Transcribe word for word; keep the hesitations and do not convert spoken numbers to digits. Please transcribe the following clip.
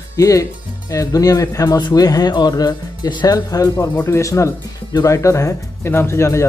ये दुनिया में फेमस हुए हैं और ये सेल्फ हेल्प और मोटिवेशनल जो राइटर हैं के नाम से जाने जाते।